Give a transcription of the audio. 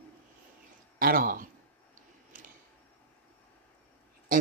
At all. And